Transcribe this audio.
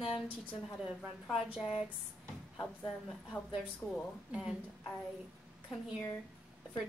Them, teach them how to run projects, help them help their school. And I come here for